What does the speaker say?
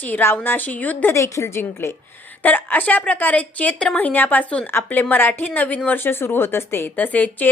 रावणाशी युद्ध देखील जिंकले. तर अशा प्रकारे चैत्र महिन्यापासून आपले मराठी नवीन वर्ष सुरू होत असते. तसेच.